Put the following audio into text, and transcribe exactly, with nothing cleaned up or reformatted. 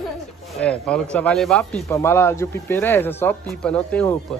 É, falou que só vai levar a pipa. A mala de um pipeiro é essa, só pipa, não tem roupa.